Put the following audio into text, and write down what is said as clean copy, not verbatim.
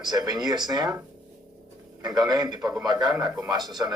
7 years na yan. Hanggang ngayon, di pa gumagana. Gumastos na.